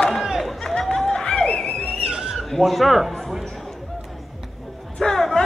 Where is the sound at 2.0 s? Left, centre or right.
Right.